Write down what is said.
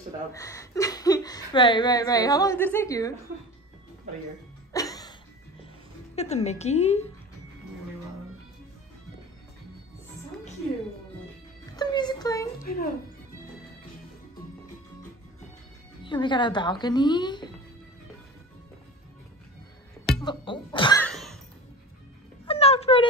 It up. Right. How long did it take you? About a year. Get the Mickey. Really love. So cute. The music playing. I know. Here we got a balcony. Oh. I knocked right